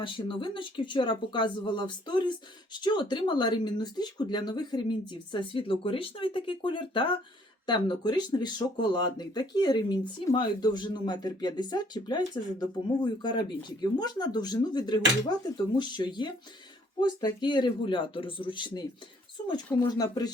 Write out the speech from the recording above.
Наші новиночки вчора показувала в сторіс, що отримала ремінну стрічку для нових ремінців. Це світло-коричневий такий колір та темно-коричневий шоколадний. Такі ремінці мають довжину 1,50 м, чіпляються за допомогою карабінчиків. Можна довжину відрегулювати, тому що є ось такий регулятор зручний. Сумочку можна